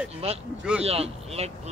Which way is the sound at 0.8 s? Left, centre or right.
Right.